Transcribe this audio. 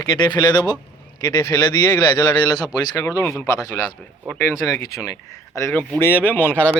কেটে ফেলে দেবো, কেটে ফেলে দিয়ে এগুলো অ্যাজোলা টেজোলা সব পরিষ্কার করে দেবো, নতুন পাতা চলে আসবে, ও টেনশনের কিছু নেই। আর এরকম পুড়ে যাবে, মন খারাপের।